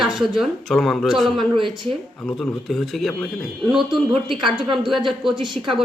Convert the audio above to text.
400 জন চলমান রয়েছে। চলমান রয়েছে। আর নতুন ভর্তি হয়েছে কি আপনার এখানে? নতুন ভর্তি কার্যক্রম 2025 শিক্ষাবর্ষ।